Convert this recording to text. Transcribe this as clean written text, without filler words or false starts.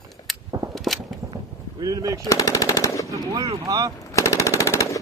We need to make sure some lube, huh?